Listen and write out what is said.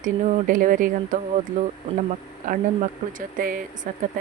ಇನ್ನು ಡೆಲಿವರಿಗಂತ ಹೋದ್ಲು ನಮ್ಮ ಅಣ್ಣನ ಮಕ್ಳ ಜೊತೆ. ಸಖತ್.